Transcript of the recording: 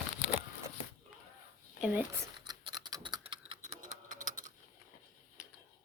Evet.